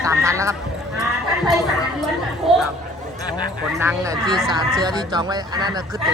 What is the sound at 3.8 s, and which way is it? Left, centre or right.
Speech, centre.